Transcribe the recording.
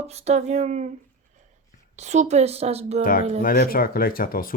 Obstawiam Superstars była Tak, najlepsza. Najlepsza kolekcja to.